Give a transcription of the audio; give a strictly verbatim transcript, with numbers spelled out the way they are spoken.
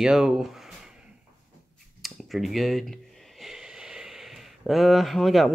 O. Pretty good. Uh, I only got